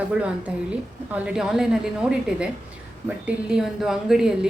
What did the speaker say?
ತಗೊಳ್ಳುವ ಅಂತ ಹೇಳಿ ಆಲ್ರೆಡಿ ಆನ್ಲೈನಲ್ಲಿ ನೋಡಿಟ್ಟಿದ್ದೆ. ಬಟ್ ಇಲ್ಲಿ ಒಂದು ಅಂಗಡಿಯಲ್ಲಿ.